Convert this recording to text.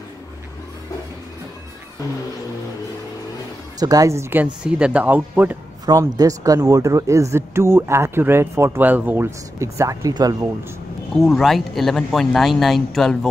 So guys, as you can see that the output from this converter is too accurate for 12 volts, exactly 12 volts. Cool, right? 11.99 12 volts.